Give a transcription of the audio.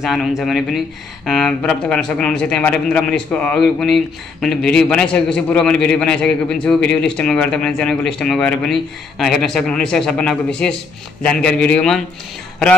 चाहनुहुन्छ भने पनि प्राप्त गर्न सक्नुहुनेछ त्यहाँबाट पनि। र मैले यसको अघि पनि मैले भिडियो बनाइसकेको छु, पूर्व मैले भिडियो बनाइसकेको पनि छु। भिडियो लिस्टमा गएर तपाईँले च्यानलको लिस्टमा गएर पनि हेर्न सक्नुहुनेछ सपनाको विशेष जानकारी भिडियोमा। र।